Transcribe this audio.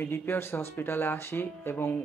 DPRC হসপিটালে আসি এবং